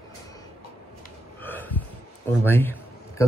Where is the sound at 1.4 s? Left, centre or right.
Centre.